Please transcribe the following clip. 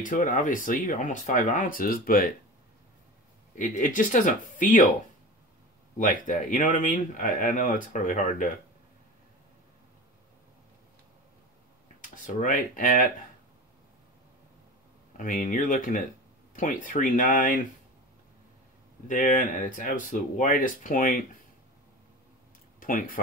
To it, obviously, almost 5 ounces, but it just doesn't feel like that. You know what I mean? I know it's probably hard to... So right at, I mean, you're looking at 0.39 there, and at its absolute widest point, 0.5.